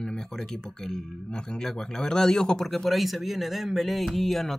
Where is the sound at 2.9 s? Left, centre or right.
Centre.